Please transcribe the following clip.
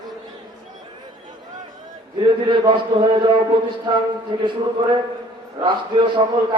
ধীরে ধীরে নষ্ট হয়ে যাওয়া প্রতিষ্ঠান থেকে শুরু করে রাষ্ট্রীয় সকল।